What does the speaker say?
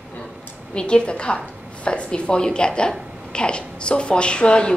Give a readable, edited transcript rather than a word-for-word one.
We give the card first before you get the cash. So for sure you